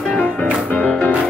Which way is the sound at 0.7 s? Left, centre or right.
Left.